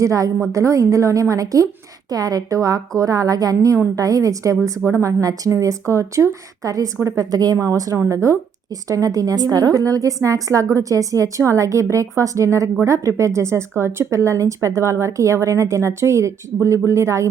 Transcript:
రాగి ముద్దలు. ఇందులోనే మనకి క్యారెట్, ఆకుకూర అలాగే అన్నీ ఉంటాయి. వెజిటేబుల్స్ కూడా మనకు నచ్చినవి వేసుకోవచ్చు. కర్రీస్ కూడా పెద్దగా ఏం అవసరం ఉండదు, ఇష్టంగా తినేస్తారు. పిల్లలకి స్నాక్స్ లాగా కూడా చేసేయచ్చు. అలాగే బ్రేక్ఫాస్ట్, డిన్నర్కి కూడా ప్రిపేర్ చేసేసుకోవచ్చు. పిల్లల నుంచి పెద్దవాళ్ళ వరకు ఎవరైనా తినచ్చు ఈ బుల్లి బుల్లి రాగి.